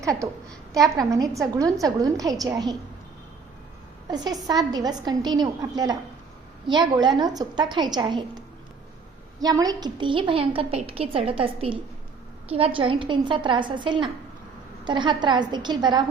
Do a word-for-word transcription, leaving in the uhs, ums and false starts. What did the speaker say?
खातो त्याप्रमाणे चघळून चघळून खायचे आहे. असे सात दिवस कंटिन्यू आपल्याला या गोळ्या न चुकता खायच्या आहेत. यामुळे कितीही भयंकर पेटके चढत असतील किंवा जॉईंट पेनचा त्रास असेल ना, तर हा त्रास देखील बरा.